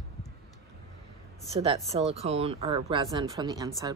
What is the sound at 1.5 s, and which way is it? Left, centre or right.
Speech, right.